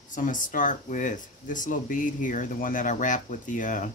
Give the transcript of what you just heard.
So I'm going to start with this little bead here, the one that I wrapped with the